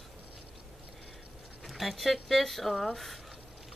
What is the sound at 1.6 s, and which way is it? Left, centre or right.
Speech, centre.